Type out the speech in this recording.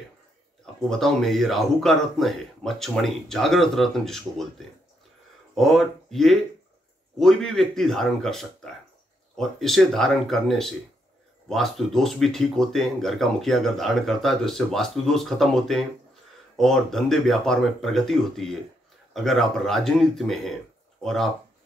आपको बताऊं मैं, ये राहु का रत्न है, मच्छमणि, जागृत रत्न जिसको बोलते हैं, और ये कोई भी व्यक्ति धारण कर सकता है। और इसे धारण करने से वास्तु दोष भी ठीक होते हैं। घर का मुखिया अगर धारण करता है तो इससे वास्तु दोष खत्म होते हैं और धंधे व्यापार में प्रगति होती है। अगर आप राजनीति में हैं और आप